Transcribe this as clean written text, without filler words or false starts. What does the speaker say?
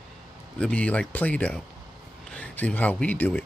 It'll be like Play-Doh. See how we do it.